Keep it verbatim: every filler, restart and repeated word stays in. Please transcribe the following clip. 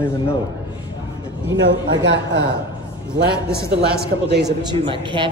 Even know. You know, I got, uh, la- this is the last couple days of it too. My cat.